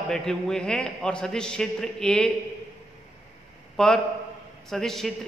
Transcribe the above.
बैठे हुए हैं और सदिश क्षेत्र ए पर, सदिश क्षेत्र।